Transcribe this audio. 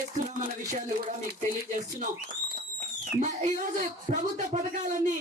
చేస్తున్నామన్న విషయాన్ని కూడా మీకు తెలియజేస్తున్నాం. ఈరోజు ప్రభుత్వ పథకాలన్నీ.